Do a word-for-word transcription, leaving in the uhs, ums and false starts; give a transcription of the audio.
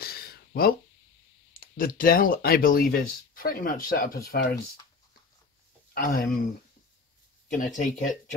Well, the Dell, I believe, is pretty much set up as far as I'm gonna take it.